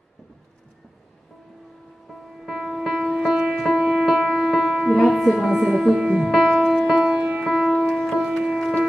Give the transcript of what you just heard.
Grazie, buonasera a tutti.